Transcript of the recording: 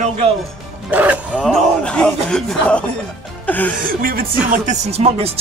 No go. Oh, no. We haven't seen him like this since Mungus.